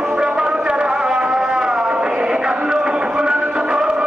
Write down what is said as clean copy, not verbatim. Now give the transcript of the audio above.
శుభ్రపరచరా. కళ్ళు ముక్కు.